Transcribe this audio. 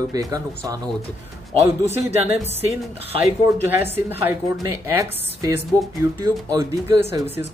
रुपए का नुकसान हो चुका। और दूसरी जानिब सिंध हाई कोर्ट जो है, सिंध हाई कोर्ट ने एक्स, फेसबुक, यूट्यूब और दीगर सर्विसेज।